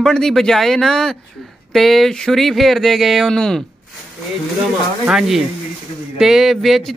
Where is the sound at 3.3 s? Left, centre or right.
Centre.